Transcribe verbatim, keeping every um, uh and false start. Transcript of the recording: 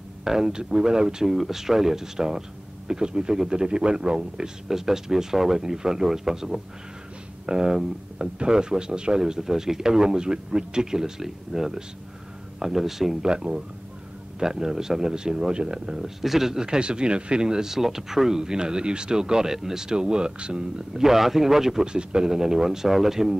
And we went over to Australia to start, because we figured that if it went wrong, it's, it's best to be as far away from your front door as possible. Um, and Perth, Western Australia was the first gig. Everyone was ri ridiculously nervous. I've never seen Blackmore that nervous. I've never seen Roger that nervous. Is it a, a case of, you know, feeling that there's a lot to prove, you know, that you've still got it and it still works? And yeah, I think Roger puts this better than anyone, so I'll let him.